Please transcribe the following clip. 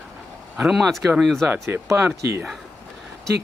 Громадські організації, партії, ті,